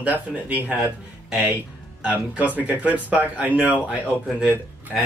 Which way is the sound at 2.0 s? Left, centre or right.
Right.